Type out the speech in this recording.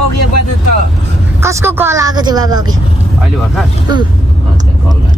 कसको कल आएको थियो बाबा अघि? अहिले भर्खर?